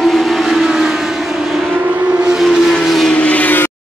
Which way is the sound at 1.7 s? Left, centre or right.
Right.